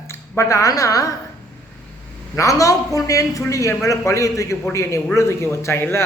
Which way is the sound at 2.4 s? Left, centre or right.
Left.